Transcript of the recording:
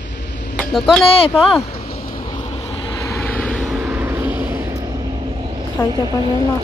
Được con này phó. Khai cho con nó.